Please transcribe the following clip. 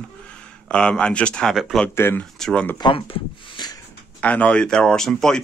And just have it plugged in to run the pump. And there are some